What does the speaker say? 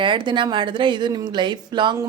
2 ದಿನ ಮಾಡಿದ್ರೆ ಇದು ನಿಮ್ಗೆ ಲೈಫ್ ಲಾಂಗ್.